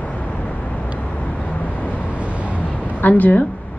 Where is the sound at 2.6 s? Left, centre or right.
Left.